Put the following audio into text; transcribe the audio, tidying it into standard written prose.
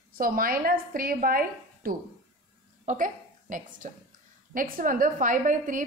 So minus 3 by 2. Okay, next வந்து 5 by 3.